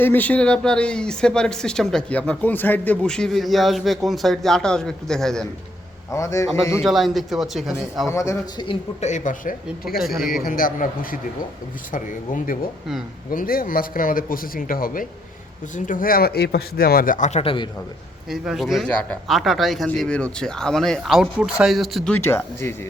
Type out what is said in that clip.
এই মেশিনের আপনার এই সেপারেট সিস্টেমটা কি? আপনার কোন সাইড দিয়ে ভুসির ইয়ে আসবে, কোন সাইড দিয়ে আটা আসবে, একটু দেখাই দেন। আমাদের আমরা দুইটা লাইন দেখতে পাচ্ছি এখানে। আমাদের হচ্ছে ইনপুটটা এই পাশে, ঠিক আছে? এখান দিয়ে আমরা ভুসি দেব, সরি গম দেব। গম দিয়ে মাঝখানে আমাদের প্রসেসিংটা হবে। প্রসেসিংটা হয়ে আমার এই পাশে দিয়ে আমাদের আটাটা বের হবে। এই পাশ দিয়ে যে আটাটা এখান দিয়ে বের হচ্ছে। মানে আউটপুট সাইজ হচ্ছে দুইটা। জি জি।